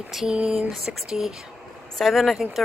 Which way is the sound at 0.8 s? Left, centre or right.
Centre.